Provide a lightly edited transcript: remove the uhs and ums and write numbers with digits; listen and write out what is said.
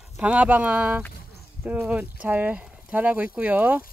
방아방아 또 잘 자라고 있고요.